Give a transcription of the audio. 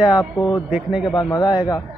आपको देखने के बाद मज़ा आएगा।